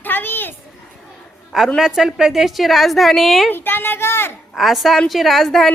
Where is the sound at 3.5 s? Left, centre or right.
Left.